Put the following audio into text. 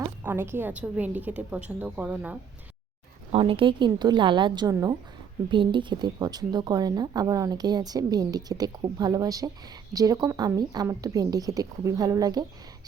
অনেকেই আছো ভেন্ডি খেতে পছন্দ করো না, অনেকেই কিন্তু লালার জন্য ভেন্ডি খেতে পছন্দ করে না, আবার অনেকেই আছে ভেন্ডি খেতে খুব ভালোবাসে। যেরকম আমি, আমার তো ভেন্ডি খেতে খুবই ভালো লাগে।